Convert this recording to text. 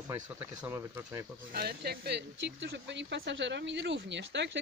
Państwa takie same wykroczenie popełnili. Ale czy jakby ci, którzy byli pasażerami również, tak? Że